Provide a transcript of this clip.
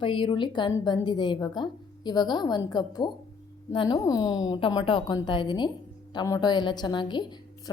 ಈರುಳ್ಳಿ ಕಂದು ಬಂದಿದೆ ಇವಾಗ. ಇವಾಗ 1 ಕಪ್ಪು ನಾನು ಟೊಮೊಟೊ ಹಾಕ್ಕೊತಾ ಇದ್ದೀನಿ. ಟೊಮೊಟೊ ಎಲ್ಲ ಚೆನ್ನಾಗಿ.